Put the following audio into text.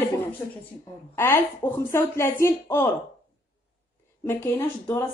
البنات. 35 اورو. 1035 اورو. ما كايناش الدورة.